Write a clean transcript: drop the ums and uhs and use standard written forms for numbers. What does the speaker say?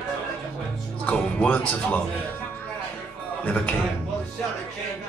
It's called Words of Love Never Came.